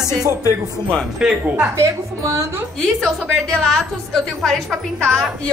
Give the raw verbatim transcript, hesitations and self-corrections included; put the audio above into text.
Se for pego fumando, pegou. Pego fumando. E se eu souber delatos, eu tenho parede pra pintar e